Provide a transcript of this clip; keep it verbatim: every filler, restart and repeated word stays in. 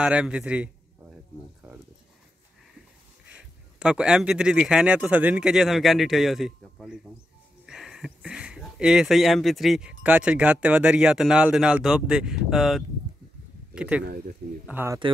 R M P three तो M P three दिखाने तो सदिन के जैसा हम क्या डिठे होसी। ए सही M P three काच घात ते वदरिया ते नाल दे नाल धोप दे किथे। हाँ ते।